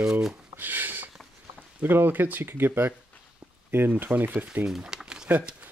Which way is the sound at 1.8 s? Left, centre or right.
Right.